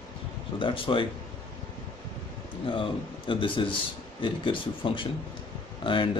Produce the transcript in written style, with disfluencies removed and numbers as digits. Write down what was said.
So that's why this is a recursive function. And